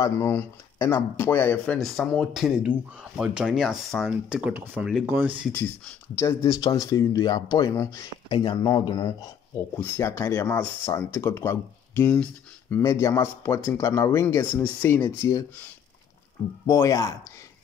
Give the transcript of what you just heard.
No ɛna boy a yɛfrɛ no Samuel Tenedu ɔjoin Asante Kotoko from Legon Cities just this transfer window. Yɛ boy no anya nɔɔdo no, ɔkɔsi akan de ama Asante Kotoko against Medeama Sporting Club. Na wingers no sei na teɛ boy a.